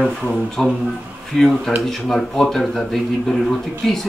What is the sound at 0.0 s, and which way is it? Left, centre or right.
Speech, centre.